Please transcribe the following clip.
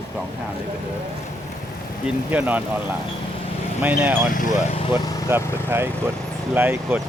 25 Neighborhood กินเที่ยวนอนออนไลน์ ไม่แน่ออนทัวร์กด Subscribe กดไลค์กด